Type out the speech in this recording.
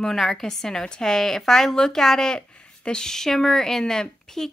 Monarca Cenote. If I look at it, the shimmer in the peak